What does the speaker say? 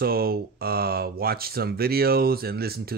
Also watch some videos and listen to